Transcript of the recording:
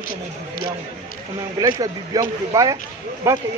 Na bibi yangu, umeongeleshwa bibi yangu vibaya mpaka.